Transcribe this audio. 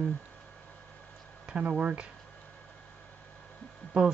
Kind of work both.